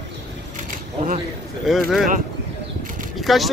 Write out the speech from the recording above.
Evet. Birkaç.